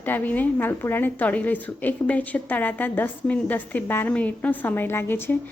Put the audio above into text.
પલટાવીને માલપુડાને તળી લઈશું. એક બેચ તળાતા 10 મિનિટ, 10થી 12 મિનિટનો સમય લાગે છે.